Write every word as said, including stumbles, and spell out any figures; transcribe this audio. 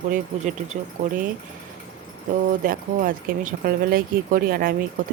করে পুজো টুজো করে। তো দেখো আজকে আমি সকালবেলায় কী করি আর আমি কোথায়।